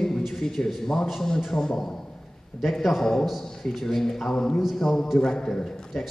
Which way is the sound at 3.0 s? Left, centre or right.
Centre.